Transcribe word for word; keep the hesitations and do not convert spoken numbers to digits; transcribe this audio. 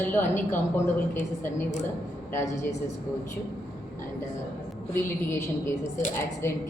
లో అన్ని compoundable cases అన్నీ కూడా రాజీ చేసేసుకోవచ్చు. And pre litigation cases, accident.